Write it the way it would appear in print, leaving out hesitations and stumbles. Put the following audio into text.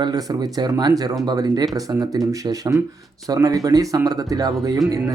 reserve chairman Jerome പവലിന്റെ പ്രസംഗത്തിനും ശേഷം സ്വർണ്ണ വിപണി സമ്മർദ്ദത്തിലാവുകയും ഇന്ന്